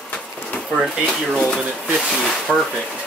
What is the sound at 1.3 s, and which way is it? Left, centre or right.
Speech, centre.